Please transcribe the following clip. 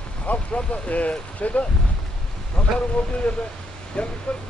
Halk şu anda şeyde, mantarın olduğu yerde gelmişler.